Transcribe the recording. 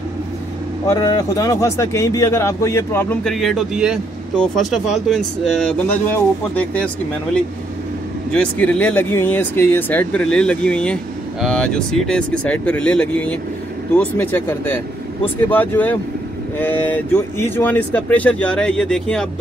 और खुदा न खास्ता कहीं भी अगर आपको ये प्रॉब्लम क्रिएट होती है तो first of all तो बंदा जो है वो ऊपर देखते हैं इसकी मैनुअली जो इसकी रिले लगी हुई है, इसके ये साइड पे रिले लगी हुई है, जो सीट है इसकी साइड पे रिले लगी हुई है, तो उसमें चेक करते हैं। उसके बाद जो है जो ईच वन इसका प्रेशर जा रहा है, ये देखिए आप।